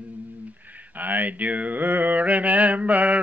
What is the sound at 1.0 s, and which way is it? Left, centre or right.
Mantra, right.